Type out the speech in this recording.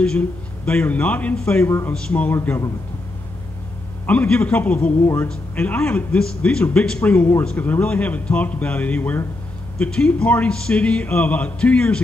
They are not in favor of smaller government. I'm going to give a couple of awards, and I haven't, these are Big Spring Awards because I really haven't talked about it anywhere. The Tea Party City of 2 years